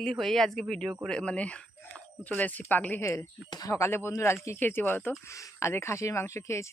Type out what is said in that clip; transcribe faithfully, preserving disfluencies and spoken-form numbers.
হয়েই আজকে ভিডিও করে মানে চলে এসেছি পাগলি হয়ে। সকালে বন্ধুরা আজ কী খেয়েছি বলতো? আজকে খাসির মাংস খেয়েছি।